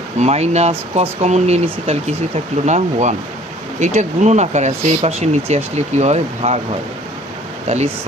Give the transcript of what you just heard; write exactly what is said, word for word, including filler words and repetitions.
Minus cos common নিয়ে নিছি, তাহলে কিছুই থাকলো না, ওয়ান। এইটা গুণন আকার আছে, এই পাশে নিচে আসলে কি হয়? ভাগ হয়। তাহলে।